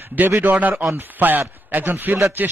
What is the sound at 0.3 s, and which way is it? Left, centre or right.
Speech, right.